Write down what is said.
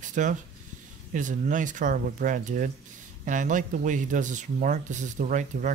Stuff. It is a nice car what Brad did, and I like the way he does this remark. This is the right direction.